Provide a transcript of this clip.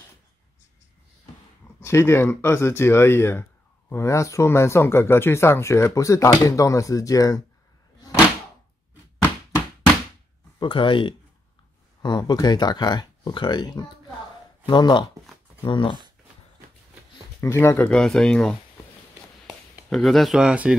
7点20几而已，我们要出门送哥哥去上学，不是打电动的时间。不可以，不可以打开，不可以。No no no no，你听到哥哥的声音吗？哥哥在刷牙洗。